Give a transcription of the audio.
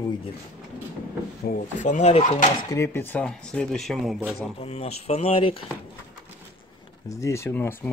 Выйдет. Вот. Фонарик у нас крепится следующим образом. Вот он, наш фонарик. Здесь у нас